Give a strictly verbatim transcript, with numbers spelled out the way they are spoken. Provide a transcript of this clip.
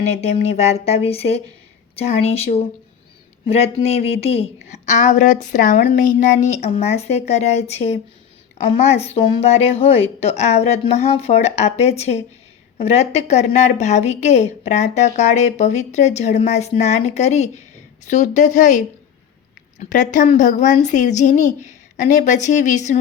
અને તેમની વાર્તા વિશે જાણીશું. વ્રતની વિધિ. આ વ્રત શ્રાવણ મહિનાની અમાસે કરાય છે. અમાસ સોમવારે હોય તો આ વ્રત મહાફળ આપે છે. વ્રત કરનાર ભાવિકે પ્રાતઃકાળે પવિત્ર જળમાં સ્નાન કરી શુદ્ધ થઈ પ્રથમ ભગવાન શિવજીની અને પછી વિષ્ણુ.